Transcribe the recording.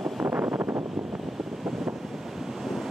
(no speech)